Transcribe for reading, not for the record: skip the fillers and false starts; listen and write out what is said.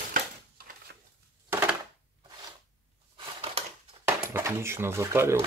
Отлично затарил.